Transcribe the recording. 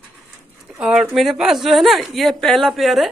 और मेरे पास जो है ना ये पहला पेयर है।